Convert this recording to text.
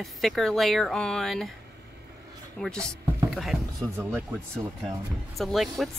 A thicker layer on. And we're just, go ahead. So it's a liquid silicone. It's a liquid